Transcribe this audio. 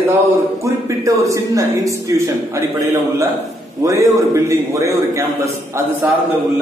ஏதாவது ஒரு குறிப்பிட்ட ஒரு சின்ன இன்ஸ்டிடியூஷன் அடிப்படையில உள்ள ஒரே ஒரு பில்டிங், ஒரே ஒரு கேம்பஸ், அது சார்ந்த உள்ள.